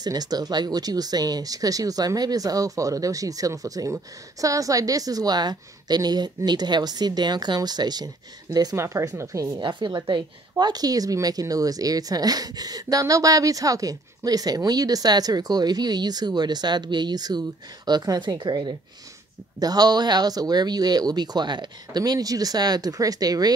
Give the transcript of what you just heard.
And stuff, like what you were saying, because she was like, maybe it's an old photo. That was she was telling Fatima. So I was like, this is why they need to have a sit down conversation. That's my personal opinion. I feel like why kids be making noise every time? Don't nobody be talking. Listen, when you decide to record, if you're a YouTuber or decide to be a YouTuber or a content creator, the whole house or wherever you at will be quiet. The minute you decide to press that red